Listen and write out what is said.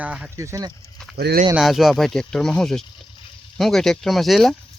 આ હાથીયું છે ને ભરી લઈએ ને. આ જો આ ભાઈ ટ્રેક્ટરમાં શું છે, શું કઈ ટ્રેક્ટરમાં છે એલા?